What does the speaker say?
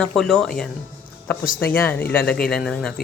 Nakulo, ayan. Tapos na yan. Ilalagay lang na lang natin.